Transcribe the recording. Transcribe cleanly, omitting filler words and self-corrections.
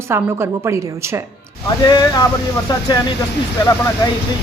સામનો કરવો પડી રહ્યો છે. આજે આ બધી વરસાદ છે એની 10 દિવસ પહેલાં પણ આગાહી હતી.